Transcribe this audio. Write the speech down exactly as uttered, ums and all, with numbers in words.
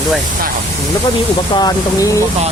ด้วย ใช่ครับ แล้วก็มีอุปกรณ์ตรงนี้ อุปกรณ์